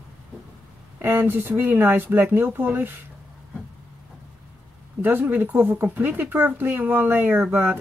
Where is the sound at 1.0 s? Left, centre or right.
Right.